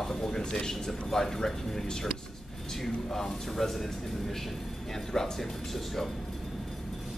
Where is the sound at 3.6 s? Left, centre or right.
Centre.